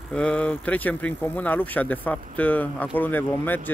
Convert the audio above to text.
Trecem prin comuna Lupșa, de fapt, acolo unde vom merge.